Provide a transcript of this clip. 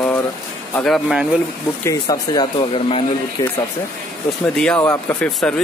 और अगर आप मैनुअल बुक के हिसाब से जाते हो, अगर मैनुअल बुक के हिसाब से, तो उसमें दिया हुआ है आपका फिफ्थ सर्विस।